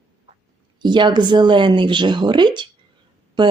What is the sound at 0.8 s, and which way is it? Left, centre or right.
A woman's voice, centre.